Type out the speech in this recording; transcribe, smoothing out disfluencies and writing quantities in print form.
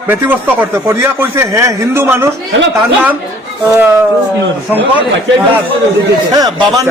ব্যতিব্যস্ত করতে করিয়া কইছে হে হিন্দু মানুষ, তার নাম শঙ্কর দাস, হ্যাঁ, বাবার।